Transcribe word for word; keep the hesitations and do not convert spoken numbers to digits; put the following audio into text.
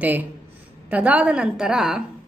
ತದಾದ ನಂತರ.